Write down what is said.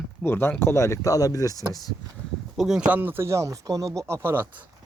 Buradan kolaylıkla alabilirsiniz. Bugünkü anlatacağımız konu bu aparat.